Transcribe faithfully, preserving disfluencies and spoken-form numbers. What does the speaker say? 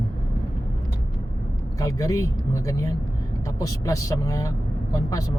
Calgary, mga ganyan. Tapos plus sa mga kwan pa sa mga.